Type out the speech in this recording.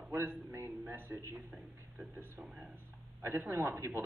What is the main message you think that this film has? I definitely want people